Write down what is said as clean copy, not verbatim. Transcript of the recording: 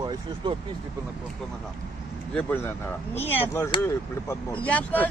Если что, пизди по ногам. Где больная нога? Нет. Подложи или под морду. Я.